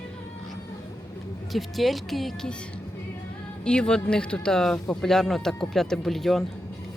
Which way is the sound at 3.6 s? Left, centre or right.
Centre.